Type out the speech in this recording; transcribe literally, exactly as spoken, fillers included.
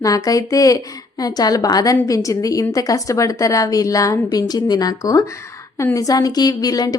నాకైతే చాలా బాధ అనిపించింది, ఇంత కష్టపడతారా వీళ్ళ అనిపించింది నాకు. నిజానికి వీళ్ళంటి.